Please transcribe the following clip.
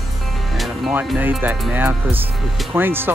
And it might need that now, because if the queen stops